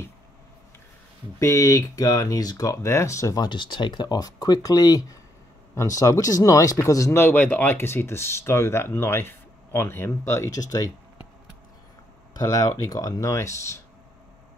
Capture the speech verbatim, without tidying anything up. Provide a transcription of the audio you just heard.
Big gun he's got there. So if I just take that off quickly, and so, which is nice because there's no way that I can see to stow that knife on him, but you just a pull out and you got a nice